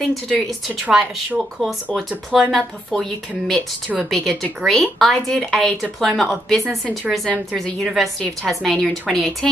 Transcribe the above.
Thing to do is to try a short course or diploma before you commit to a bigger degree. I did a diploma of business and tourism through the University of Tasmania in 2018.